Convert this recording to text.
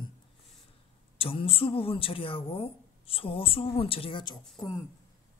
정수 부분 처리하고 소수 부분 처리가 조금